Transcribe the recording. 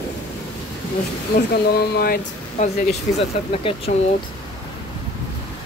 Most gondolom, majd azért is fizethetnek egy csomót.